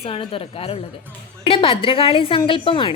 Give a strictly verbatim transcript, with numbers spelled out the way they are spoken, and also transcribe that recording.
ആണ് തുറക്കാറുള്ളത്. ഇവിടെ ഭദ്രകാളി സങ്കല്പമാണ്.